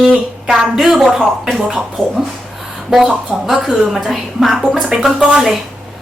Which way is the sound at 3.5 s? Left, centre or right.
Centre.